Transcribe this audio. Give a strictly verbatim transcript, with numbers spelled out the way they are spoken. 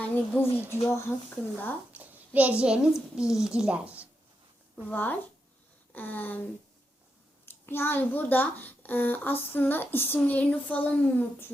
Yani bu video hakkında vereceğimiz bilgiler var. Ee, yani burada e, aslında isimlerini falan unutuyorum.